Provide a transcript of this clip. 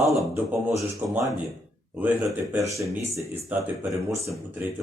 Балом допоможеш команді виграти перше місце і стати переможцем у третьому.